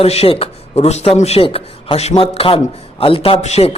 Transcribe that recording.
Shaikh, Rustam Shaikh, Hashmat Khan, Altaf Shaikh.